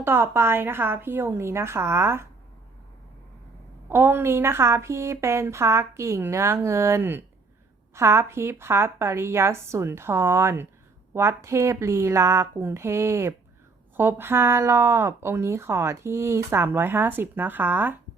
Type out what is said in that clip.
ต่อไปนะคะพี่องค์นี้นะคะ องค์นี้นะคะพี่เป็นพระกิ่งเนื้อเงิน พระพิพัฒน์ปริยัติสุนทร วัดเทพลีลากรุงเทพ ครบ5รอบ องค์นี้ขอที่350นะคะ